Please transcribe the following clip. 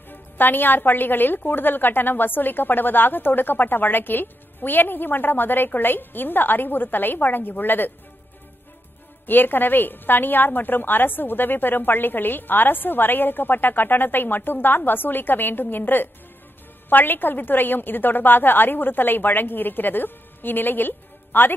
தனியார் பள்ளிகளில் கூடுதல் கட்டணம் வசூலிக்கப்படுவதாக தொடுக்கப்பட்ட வழக்கில் உயர்நீதிமன்ற மதுரை கிளை இந்த அறிவுறுத்தலை வழங்கியுள்ளது. ஏற்கனவே தனியார் மற்றும் அரசு உதவி பெறும் பள்ளிகளில் அரசு வரையறுக்கப்பட்ட கட்டணத்தை மட்டும்தான் வசூலிக்க வேண்டும் என்று பள்ளிக்கல்வித்துறையும் இது தொடர்பாக அறிவுறுத்தலை வழங்கியிருக்கிறது. இந்நிலையில் அதிக